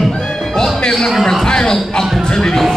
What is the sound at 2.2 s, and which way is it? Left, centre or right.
Music, centre.